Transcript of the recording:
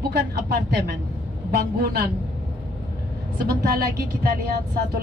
Bukan apartemen, bangunan. Sebentar lagi kita lihat satu.